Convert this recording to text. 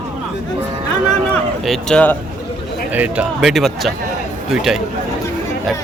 এটা এটা বেটি বাচ্চা দুইটাই। এক।